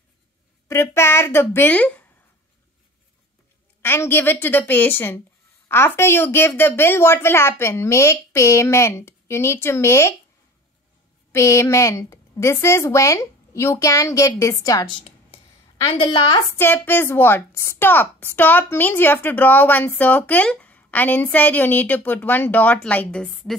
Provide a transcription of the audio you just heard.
Prepare the bill and give it to the patient. After you give the bill, what will happen? Make payment. You need to make payment. This is when you can get discharged. And the last step is what? Stop. Stop means you have to draw one circle and inside you need to put one dot like this. This.